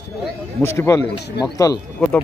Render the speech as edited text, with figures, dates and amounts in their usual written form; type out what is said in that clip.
Mushtipalli, Makthal. కొత్త.